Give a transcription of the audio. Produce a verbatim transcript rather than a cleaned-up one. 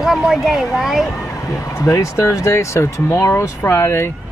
One more day, right? Yeah, today's Thursday, so tomorrow's Friday.